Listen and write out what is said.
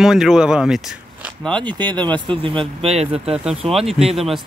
Mondj róla valamit. Na, annyit érdemes tudni, mert bejegyzeteltem, szóval annyit érdemes.